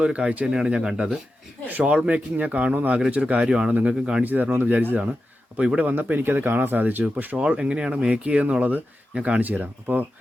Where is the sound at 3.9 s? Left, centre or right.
Centre.